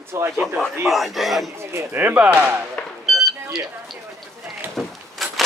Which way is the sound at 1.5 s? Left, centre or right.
Right.